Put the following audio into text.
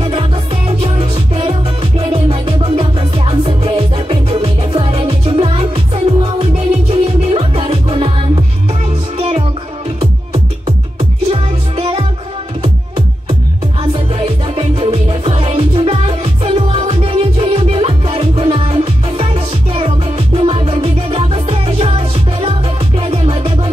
Dragoste, joci pe loc, crede-mă de Bogdan Prostea, am să trăiesc doar pentru mine, fără niciun plan, să nu aud de niciun iubit măcar încă un an. Taci, te rog, joci pe loc, am să trăiesc doar pentru mine, fără niciun plan, să nu aud de niciun iubit măcar încă un an. Taci, te rog, nu mai vorbi de dragoste, joci pe loc, crede-mă de Bogdan.